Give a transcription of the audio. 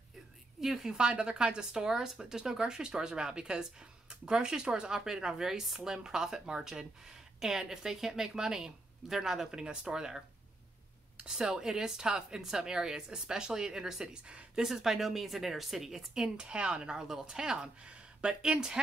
You can find other kinds of stores, but there's no grocery stores around because grocery stores operate on a very slim profit margin. And if they can't make money, they're not opening a store there. So it is tough in some areas, especially in inner cities. This is by no means an inner city. It's in town, in our little town. But in town,